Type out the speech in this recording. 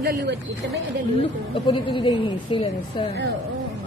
Laliwat kita, may-ada liwat. Apo dito dito Hazel, ano sa? Oo.